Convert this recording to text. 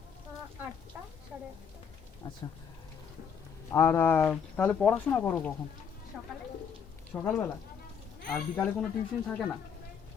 8টা, 8:30। আচ্ছা, আর তাহলে পড়াশোনা করো কখন? সকালে। সকালবেলা। আর বিকালে কোনো টিউশন থাকে না?